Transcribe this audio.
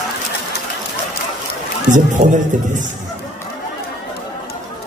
이제 보낼 때 됐어.